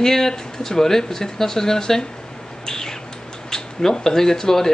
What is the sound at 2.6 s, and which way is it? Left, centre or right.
Bird, centre.